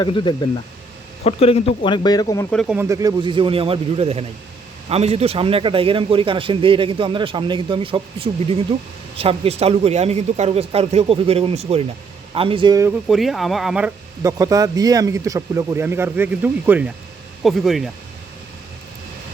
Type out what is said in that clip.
কিন্তু দেখবেন না। ফট করে কিন্তু অনেক ভাইয়েরা কমন করে, কমন দেখলে বুঝি যে উনি আমার ভিডিওটা দেখে নাই। আমি যেহেতু সামনে একটা ডায়াগ্রাম করি, কানেকশন দিই, এটা কিন্তু আপনারা সামনে কিন্তু আমি সব কিছু ভিডিও কিন্তু চালু করি। আমি কিন্তু কারো থেকে কপি করে কোনো কিছু করি না। আমি যেভাবে করি আমার দক্ষতা দিয়ে আমি কিন্তু সবগুলো করি। আমি কারো থেকে কিন্তু করি না, কপি করি না।